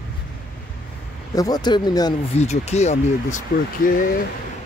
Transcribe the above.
Eu vou terminando o vídeo aqui, amigos, porque